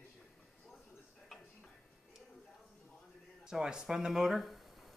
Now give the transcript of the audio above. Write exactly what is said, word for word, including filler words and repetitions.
So I spun the motor.